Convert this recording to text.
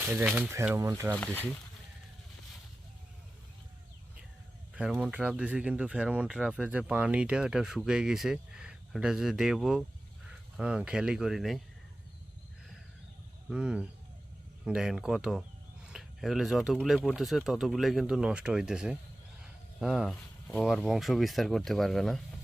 এই দেখেন pheromone trap দিছি, ফেরোমন ট্র্যাপ দিছি, কিন্তু ফেরোমন ট্র্যাপের যে পানিটা ওটা শুকিয়ে গেছে, ওটা যে দেবো, হ্যাঁ খেয়ালই করি নাই। দেখেন কত, এগুলো যতগুলোই পড়তেছে ততগুলোই কিন্তু নষ্ট হইতেছে। হ্যাঁ, ও আর বংশ বিস্তার করতে পারবে না।